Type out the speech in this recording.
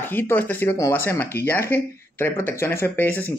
Este sirve como base de maquillaje. Trae protección FPS.